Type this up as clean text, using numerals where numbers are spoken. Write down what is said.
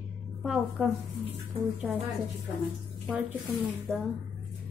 Палка, получается. Пальчиками. Пальчиками, да.